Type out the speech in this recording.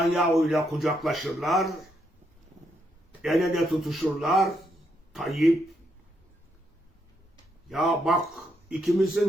Netanyahu'yla kucaklaşırlar, el ele tutuşurlar. Tayyip, ya bak ikimizin